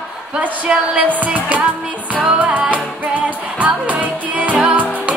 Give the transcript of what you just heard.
But your lipstick got me so out of breath. I'll break it up.